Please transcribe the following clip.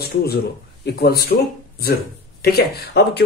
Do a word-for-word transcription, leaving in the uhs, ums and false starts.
To zero equals to zero, ठीक है। अब क्यों?